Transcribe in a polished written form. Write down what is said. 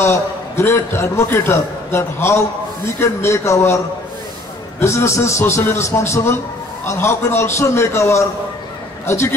Great advocate that how we can make our businesses socially responsible and how can also make our education.